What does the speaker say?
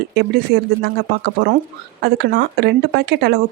எப்படி செய்கிறதுன்னு தாங்க பார்க்க போகிறோம். அதுக்கு நான் 2 பாக்கெட் அளவுக்கு.